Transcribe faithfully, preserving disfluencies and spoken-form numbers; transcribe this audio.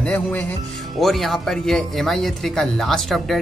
बने हुए हैं। और यहाँ पर ये एम आई ए थ्री का लास्ट अपडेट।